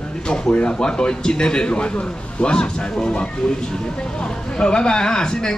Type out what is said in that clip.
你约会啦，无法度，真咧热恋，我熟似无偌久，你是咧。好，拜拜哈，新年。